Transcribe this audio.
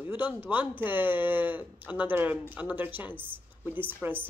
You don't want another chance with this person.